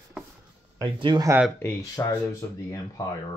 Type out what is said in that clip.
I do have a Shadows of the Empire.